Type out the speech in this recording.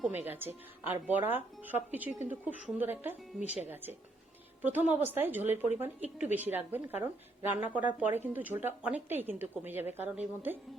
কমে গেছে আর বড়া সবকিছুই কিন্তু খুব সুন্দর একটা মিশে গেছে। প্রথম অবস্থায় ঝোলের পরিমাণ একটু বেশি রাখবেন, কারণ রান্না করার পরে কিন্তু ঝোলটা অনেকটাই কিন্তু কমে যাবে, কারণ এর মধ্যে